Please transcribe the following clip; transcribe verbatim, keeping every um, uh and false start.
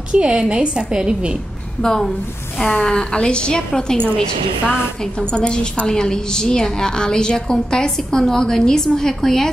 O que é, né, esse A P L V? Bom, a alergia à proteína ao leite de vaca, então quando a gente fala em alergia, a alergia acontece quando o organismo reconhece